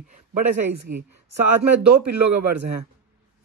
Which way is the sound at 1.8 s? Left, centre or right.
Right.